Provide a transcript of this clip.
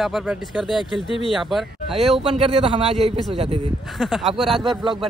यहाँ पर प्रैक्टिस करते हैं, खेलते भी यहाँ पर। हाँ, ये ओपन कर दिया तो हम आज यहीं पे सो जाते थे। आपको रात भर ब्लॉग।